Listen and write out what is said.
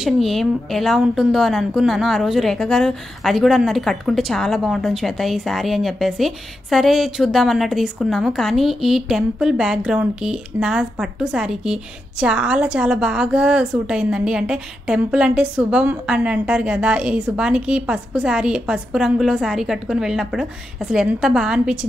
ఏం ఎలా ఉంటుందో అని అనుకున్నాను. ఆ రోజు రేఖ గారు అది కూడా అన్నారు, కట్టుకుంటే చాలా బాగుంటుంది శ్వేత ఈ శారీ అని చెప్పేసి. సరే చూద్దాం అన్నట్టు తీసుకున్నాము. కానీ ఈ టెంపుల్ బ్యాక్గ్రౌండ్కి నా పట్టు శారీకి చాలా చాలా బాగా సూట్ అయిందండి. అంటే టెంపుల్ అంటే శుభం అని అంటారు కదా, ఈ శుభానికి పసుపు శారీ, పసుపు రంగులో శారీ కట్టుకుని వెళ్ళినప్పుడు అసలు ఎంత బాగా అనిపించింది.